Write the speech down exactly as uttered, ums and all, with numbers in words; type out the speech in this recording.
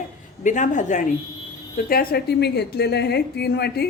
बिना भाजाणी. तर त्यासाठी मी घेतलेलं आहे तीन वाटी.